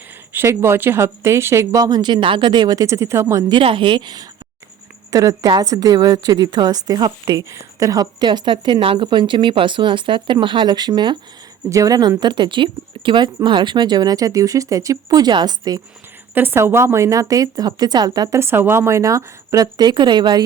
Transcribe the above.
शेखबावचे हप्ते. शेखबाव म्हणजे नागदेवतेचं तिथं मंदिर आहे, तर त्याच देवाचे तिथं असते हप्ते. तर हप्ते असतात ते नागपंचमीपासून असतात. तर महालक्ष्म्या जेवल्यानंतर त्याची किंवा महालक्ष्म्या जेवणाच्या दिवशीच त्याची पूजा असते. तर सव्वा महिना ते हप्ते चालतात. तर सव्वा महिना प्रत्येक रविवारी.